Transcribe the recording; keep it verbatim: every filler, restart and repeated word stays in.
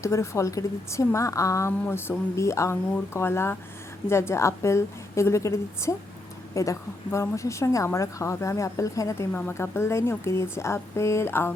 করে ফল কেটে দিচ্ছে মা, আম, মোসম্বি, আঙুর, কলা, যা যা আপেল এগুলো কেটে দিচ্ছে। এই দেখো, বড়মশাইয়ের সঙ্গে আমারও খাওয়া হবে। আমি আপেল খাই না, তাই মা আমাকে আপেল দেয়নি, ওকে দিয়েছে আপেল।